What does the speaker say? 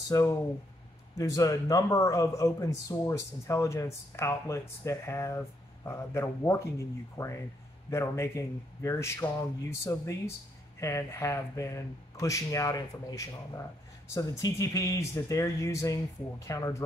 So there's a number of open source intelligence outlets that are working in Ukraine that are making very strong use of these and have been pushing out information on that. So the TTPs that they're using for counter.